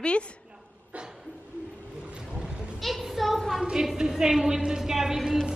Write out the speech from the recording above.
Gabby's? No. It's so comfy. It's the same width as Gabby's and the